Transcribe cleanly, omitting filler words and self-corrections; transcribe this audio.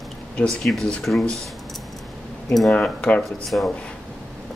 Just keep the screws in a card itself.